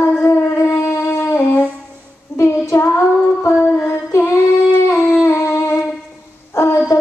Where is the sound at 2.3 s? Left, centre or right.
Left.